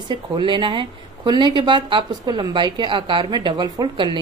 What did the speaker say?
इसे खोल लेना है। खोलने के बाद आप उसको लंबाई के आकार में डबल फोल्ड कर लेंगे।